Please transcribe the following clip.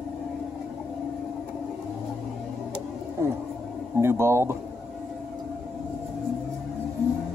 New bulb.